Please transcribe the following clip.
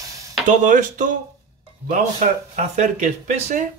Todo esto vamos a hacer que espese.